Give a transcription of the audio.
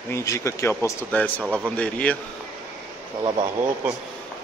Indica aqui, ó, posto Décio, a lavanderia, pra lavar roupa.